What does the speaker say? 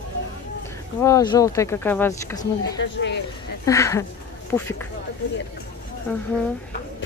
Во, желтая какая вазочка, смотри. Это же пуфик. Табуретка. Ага.